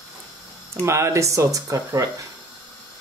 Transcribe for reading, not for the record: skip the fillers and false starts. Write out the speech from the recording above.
Na ma add salt kakra.